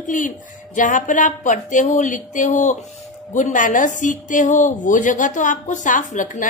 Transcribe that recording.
Clean. जहां पर आप पढ़ते हो, लिखते हो, गुड मैनर्स सीखते हो, वो जगह तो आपको साफ रखना।